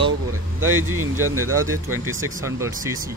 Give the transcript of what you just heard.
دا وګورئ، دا یې جی انجن دی، دا دی 2600 cc.